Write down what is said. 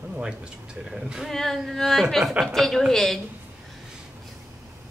I don't like Mr. Potato Head. I like Mr. Potato Head.